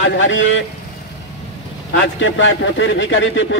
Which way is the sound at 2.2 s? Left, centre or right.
Left.